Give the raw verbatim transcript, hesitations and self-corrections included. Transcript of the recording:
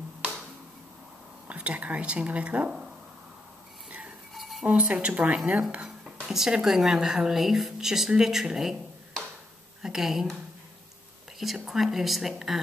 Of decorating a little up. Also to brighten up, instead of going around the whole leaf, just literally, again, pick it up quite loosely.